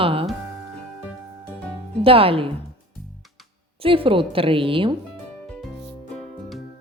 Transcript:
Далі цифру 3.